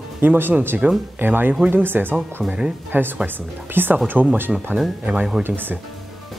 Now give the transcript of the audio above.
이 머신은 지금 MI홀딩스에서 구매를 할 수가 있습니다. 비싸고 좋은 머신만 파는 MI홀딩스.